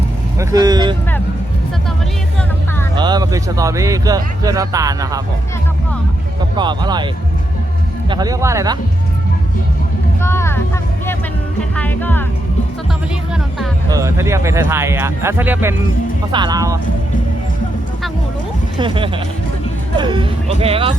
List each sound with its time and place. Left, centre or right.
0.3 s speech: centre
2.9 s speech: centre
6.6 s speech: centre
8.1 s speech: centre
10.2 s vehicle: centre
11.7 s speech: centre
13.3 s speech: centre
18.8 s speech: centre